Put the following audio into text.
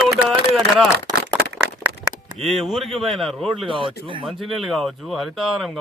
ఉంటుందా నీ దగ్గర? ఏ ఊరికి పోయినా రోడ్లు కావచ్చు, మంచినీళ్ళు కావచ్చు, హరితహారం.